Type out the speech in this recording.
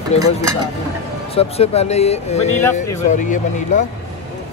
Flavours दिखाते हैं। सबसे पहले ये सॉरी, ये वनीला।